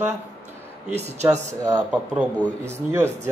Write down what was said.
И сейчас попробую из нее сделать.